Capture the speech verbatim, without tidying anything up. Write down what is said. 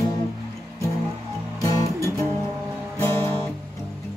(no speech)